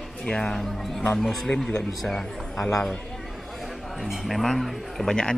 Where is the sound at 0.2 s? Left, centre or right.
Centre.